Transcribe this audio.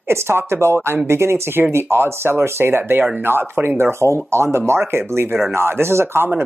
It's talked about. I'm beginning to hear the odd seller say that they are not putting their home on the market, believe it or not. This is a common